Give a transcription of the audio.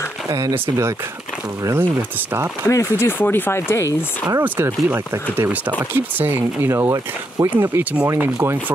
And it's gonna be like, really? We have to stop? I mean, if we do 45 days. I don't know what it's gonna be like the day we stop. I keep saying, you know what, waking up each morning and going for